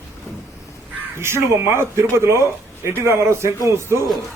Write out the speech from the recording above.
కృష్ణుడు బొమ్మ తిరుపతిలో ఎన్టీ రామారావు శంఖం వస్తూ.